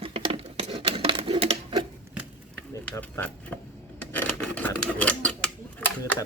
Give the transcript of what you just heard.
นี่ครับตัด เปลือก คือตัด